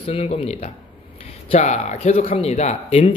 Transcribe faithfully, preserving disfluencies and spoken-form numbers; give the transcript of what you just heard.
쓰는 겁니다. 자, 계속합니다.